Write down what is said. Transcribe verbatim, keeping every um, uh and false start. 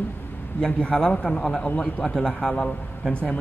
Yang dihalalkan oleh Allah itu adalah halal dan saya.